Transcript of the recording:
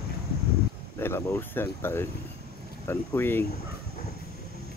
Đây là Bửu Sơn Tự, tỉnh Phú Yên.